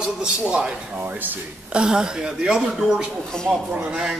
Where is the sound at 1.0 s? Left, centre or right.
Right.